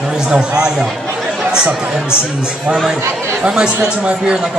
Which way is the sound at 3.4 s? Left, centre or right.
Centre.